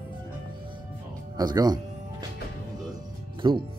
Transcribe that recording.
How's it going? Good. Cool.